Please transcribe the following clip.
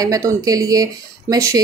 है तो उनके लिए मैं शेक।